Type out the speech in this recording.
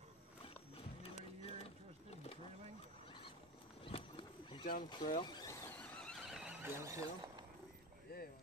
Anybody here interested in trailing? You down the trail? Down the trail? Yeah.